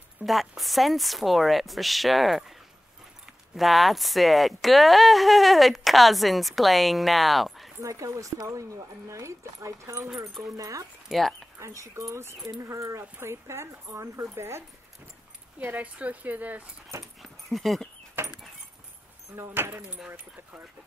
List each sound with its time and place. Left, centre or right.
0.2 s speech: centre
3.5 s speech: centre
7.8 s speech: right
11.1 s speech: centre
11.6 s speech: right
13.8 s speech: right
14.3 s speech: right
15.6 s speech: right
17.0 s dog: centre
19.3 s speech: right